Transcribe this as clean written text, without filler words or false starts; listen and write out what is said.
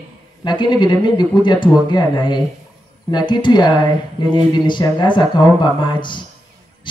Lakini vile mimi nilikuja tuongea na yeye, na kitu ya yenye ilinishangaza, akaomba maji.